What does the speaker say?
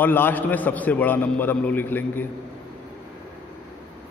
और लास्ट में सबसे बड़ा नंबर हम लोग लिख लेंगे।